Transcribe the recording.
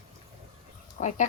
কয়েকটা।